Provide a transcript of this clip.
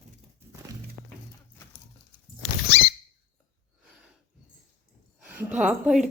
ಪಾಪ.